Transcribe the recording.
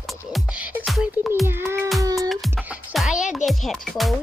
It's creeping me out. So I have this headphone.